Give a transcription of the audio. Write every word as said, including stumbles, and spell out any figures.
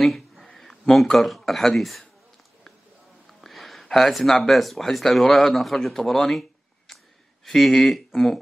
منكر الحديث. حديث ابن عباس وحديث أبي هريرة أيضا أخرجه الطبراني فيه.